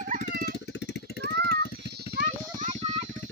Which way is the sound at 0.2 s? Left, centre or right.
Left.